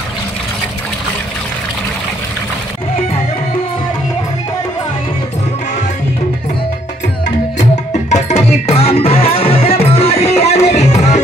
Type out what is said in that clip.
பாம்பாக மாறி அதை.